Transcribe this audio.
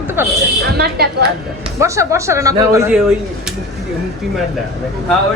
পারো। আমারটা কর। বর্ষা বর্ষারে না। না, ওই যে ওই মুক্তি মারলা।